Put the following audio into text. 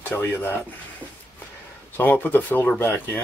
Tell you that. So I'm going to put the filter back in.